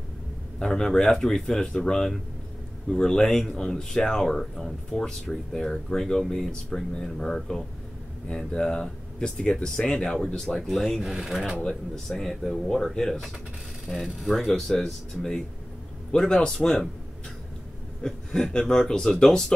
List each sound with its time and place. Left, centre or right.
0.6 s speech: centre
11.0 s speech: centre
11.9 s speech: centre
16.1 s speech: centre
18.0 s speech: centre